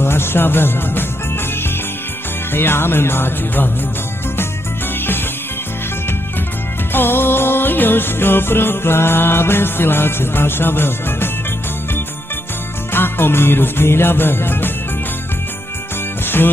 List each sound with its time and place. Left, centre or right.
0.0 s music: left
2.5 s music: left
6.9 s music: left
12.9 s music: left